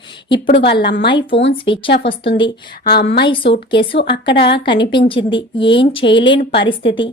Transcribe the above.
ఇప్పుడు వాళ్ళ అమ్మాయి phone switch off వస్తుంది. ఆ అమ్మాయి సూట్ కేసు అక్కడ కనిపించింది. ఏం చేయలేని పరిస్థితి.